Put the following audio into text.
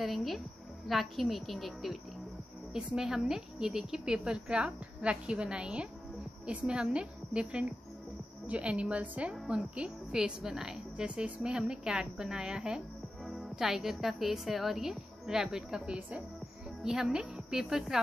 करेंगे राखी making activity. इसमें हमने ये देखिए पेपर क्राफ्ट राखी बनाई है। इसमें हमने डिफरेंट जो एनिमल्स हैं उनके फेस बनाए। जैसे इसमें हमने कैट बनाया है, टाइगर का फेस है और ये रैबिट का फेस है। ये हमने पेपर क्राफ्ट।